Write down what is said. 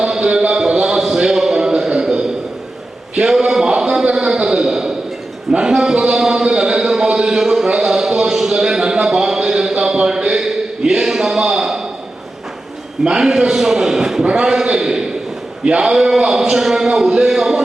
ಪ್ರಧಾನಮಂತ್ರಿ ಅಲ್ಲ, ಪ್ರಧಾನ ಸೇವಕ ಅಂತಕ್ಕಂಥದ್ದು. ಕೇವಲ ಮಾತನಾಡ್ತಕ್ಕಂಥದ್ದಲ್ಲ. ನನ್ನ ಪ್ರಧಾನಮಂತ್ರಿ ನರೇಂದ್ರ ಮೋದಿಜಿಯವರು ಕಳೆದ 10 ವರ್ಷದಲ್ಲಿ ನನ್ನ ಭಾರತೀಯ ಜನತಾ ಪಾರ್ಟಿ ಏನು ನಮ್ಮ ಮ್ಯಾನಿಫೆಸ್ಟೋನಲ್ಲಿ, ಪ್ರಣಾಳಿಕೆಯಲ್ಲಿ ಯಾವ್ಯಾವ ಅಂಶಗಳನ್ನ ಉಲ್ಲೇಖ.